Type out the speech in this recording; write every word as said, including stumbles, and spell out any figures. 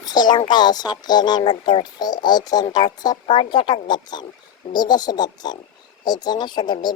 শ্রীলঙ্কায় এসে ট্রেনের মধ্যে উঠছি। এই ট্রেনটা হচ্ছে পর্যটকদের ট্রেন, বিদেশিদের ট্রেন। এই ট্রেনে শুধু।